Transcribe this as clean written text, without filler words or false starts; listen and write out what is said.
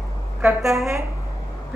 करता है।